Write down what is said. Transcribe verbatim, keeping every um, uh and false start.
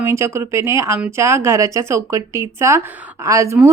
स्वामींच्या कृपेने आमच्या घराच्या चौकटीचा आज मुहूर्त.